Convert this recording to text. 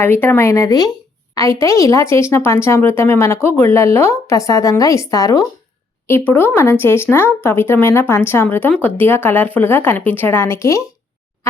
పవిత్రమైనది. అయితే ఇలా చేసిన పంచామృతమే మనకు గుళ్ళల్లో ప్రసాదంగా ఇస్తారు. ఇప్పుడు మనం చేసిన పవిత్రమైన పంచామృతం కొద్దిగా కలర్ఫుల్గా కనిపించడానికి.